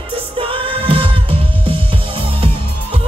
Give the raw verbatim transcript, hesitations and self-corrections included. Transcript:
To stop.